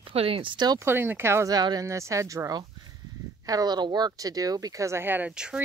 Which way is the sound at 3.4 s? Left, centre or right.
Right.